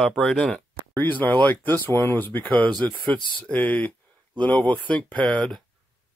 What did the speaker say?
Right in it. The reason I liked this one was because it fits a Lenovo ThinkPad.